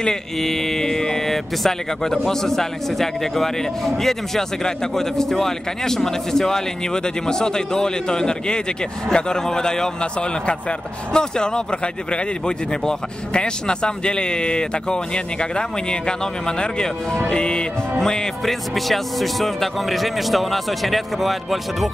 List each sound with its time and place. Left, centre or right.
0.0 s speech: centre
11.1 s speech: centre